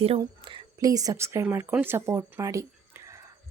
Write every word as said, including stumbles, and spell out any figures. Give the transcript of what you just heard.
Please subscribe ಮಾಡ್ಕೊಂಡು support ಮಾಡಿ.